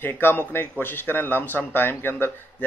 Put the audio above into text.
ठेका मुकने की कोशिश करें lump sum time के अंदर।